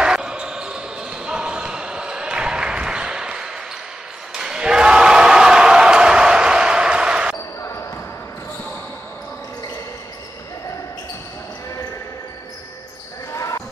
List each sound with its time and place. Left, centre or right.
0.0 s basketball bounce: centre
4.3 s a sound: centre
13.3 s basketball bounce: left